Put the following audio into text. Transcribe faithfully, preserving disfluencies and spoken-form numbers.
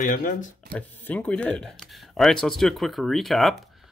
Young Guns? I think we did. All right, so let's do a quick recap.